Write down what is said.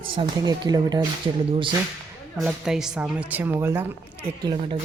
Something 1 kilometre જેટલું દૂર છે, મતલબ ત્યાં સામે જ છે મોગલધામ, 1 કિલોમીટર.